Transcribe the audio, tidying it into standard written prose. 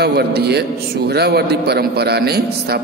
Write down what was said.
સુહરાવર્દી પરંપરાની સ્થાપના.